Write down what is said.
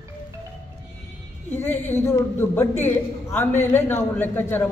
ಇದ್ರದ್ದು ಬಡ್ಡಿ ಆಮೇಲೆ ನಾವು ಲೆಕ್ಕಾಚಾರ.